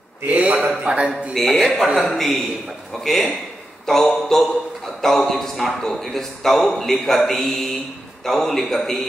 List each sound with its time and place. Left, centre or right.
0.3 s a sound: right
0.8 s speech: right
1.3 s a man's voice: centre
1.9 s a man's voice: centre
2.1 s a man's voice: centre